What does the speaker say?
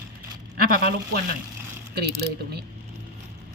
อ่ะป๊าป๊ารบกวนหน่อย กรีดเลยตรงนี้